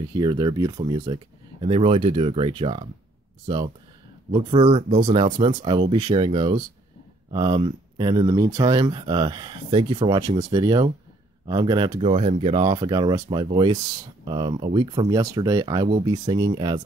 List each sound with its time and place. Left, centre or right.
0.1 s speech: centre